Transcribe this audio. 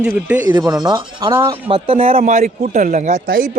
புரிஞ்சுக்கிட்டு இது பண்ணணும். ஆனால் மற்ற நேரம் மாதிரி கூட்டம் இல்லைங்க. தை.